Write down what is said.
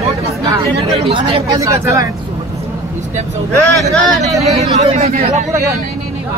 Is time.